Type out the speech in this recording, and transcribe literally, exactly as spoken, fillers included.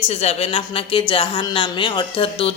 যাবেন, আপনাকে জাহান্নামে অর্থাৎ।